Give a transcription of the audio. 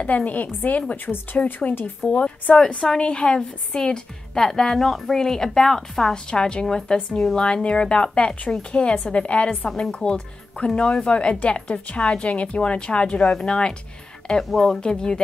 Than the XZ, which was 224. So Sony have said that they're not really about fast charging with this new line, they're about battery care. So they've added something called Qnovo Adaptive Charging. If you want to charge it overnight, it will give you